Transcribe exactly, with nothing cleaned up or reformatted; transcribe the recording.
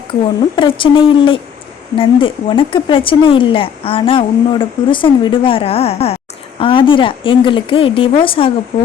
எனக்கு ஒன்றும் பிரச்சனை இல்லை. நந்து, உனக்கு பிரச்சனை இல்லை, ஆனால் உன்னோட புருஷன் விடுவாரா? ஆதிரா, எங்களுக்கு டிவோர்ஸ் ஆக போ.